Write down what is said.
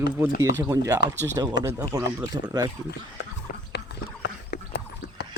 উপর দিয়ে যখন যাওয়ার চেষ্টা করে তখন আমরা ধরে রাখি।